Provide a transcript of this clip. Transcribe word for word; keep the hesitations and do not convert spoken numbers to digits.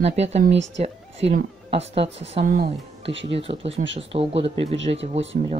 На пятом месте фильм «Остаться со мной» тысяча девятьсот восемьдесят шестого года при бюджете восемь миллионов.